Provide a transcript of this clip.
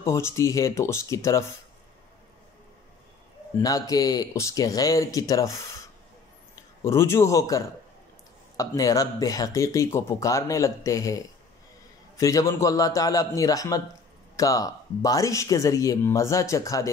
पहुँचती है तो उसकी तरफ, ना कि उसके गैर की तरफ रुजू होकर अपने रब हकीकी को पुकारने लगते हैं। फिर जब उनको अल्लाह ताला अपनी रहमत का बारिश के ज़रिए मज़ा चखा दे।